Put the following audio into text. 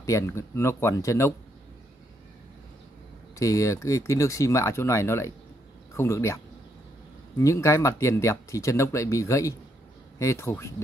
Tiền nó còn chân ốc thì cái nước xi mạ chỗ này nó lại không được đẹp. Những cái mặt tiền đẹp thì chân ốc lại bị gãy. Thế thôi.